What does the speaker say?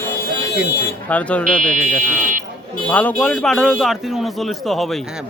কিনছি। 650 টাকা দেখে গেছে। ভালো কোয়ালিটি পাট হলে তো 38-39 তো হবেই। হ্যাঁ।